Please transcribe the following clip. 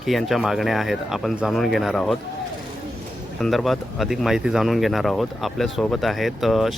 यांच्या मागण्या आहेत, आपण जाणून घेणार आहोत. संदर्भात अधिक माहिती जाणून घेणार आहोत. आपल्यासोबत आहेत.